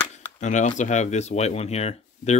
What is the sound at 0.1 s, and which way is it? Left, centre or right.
Speech, left.